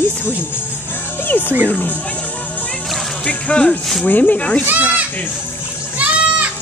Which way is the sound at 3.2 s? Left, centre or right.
Left.